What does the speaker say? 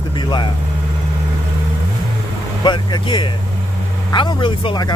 To be loud. But again, I don't really feel like I